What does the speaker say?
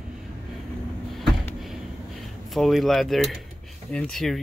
Fully leather interior.